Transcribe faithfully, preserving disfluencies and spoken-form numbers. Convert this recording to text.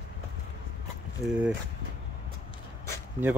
Yy, nie.